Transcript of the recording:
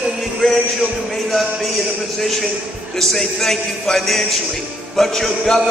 And your grandchildren may not be in a position to say thank you financially, but your government.